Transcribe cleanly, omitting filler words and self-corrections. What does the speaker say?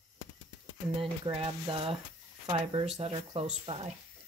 And then grab the fibers that are close by.